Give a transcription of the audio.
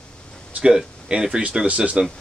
It's good. Antifreeze through the system.